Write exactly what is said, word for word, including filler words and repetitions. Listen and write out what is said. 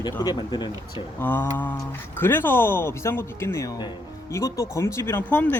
예쁘게 만드는 업체예요. 아, 그래서 비싼 것도 있겠네요. 네. 이것도 검집이랑 포함된.